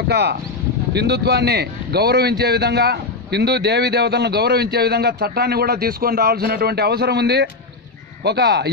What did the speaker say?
యొక్క హిందుత్వాన్ని గౌరవించే విధంగా, హిందూ దేవీ దేవతలను గౌరవించే విధంగా చట్టాన్ని కూడా తీసుకొని రావాల్సినటువంటి అవసరం ఉంది. ఒక.